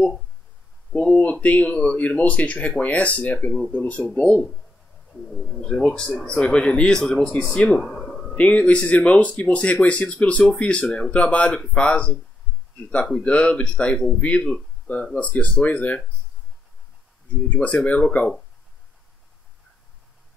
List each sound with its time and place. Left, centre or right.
0.9 s speech: left
5.3 s speech: centre
7.8 s a sound: centre
8.4 s speech: centre
17.5 s speech: left